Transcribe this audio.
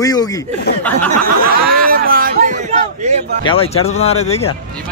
हुई होगी। क्या भाई चर्च बना रहे थे क्या?